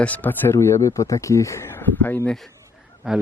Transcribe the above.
Spacerujemy po takich fajnych.